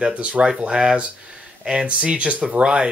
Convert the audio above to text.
That this rifle has and see just the variety.